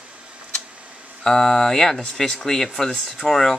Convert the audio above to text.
Yeah, that's basically it for this tutorial.